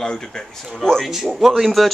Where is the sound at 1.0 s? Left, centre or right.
Centre.